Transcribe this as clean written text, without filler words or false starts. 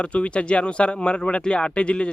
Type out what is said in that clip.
2024च्या जीआरनुसार मराठवाड्यातले 8 जिल्हे.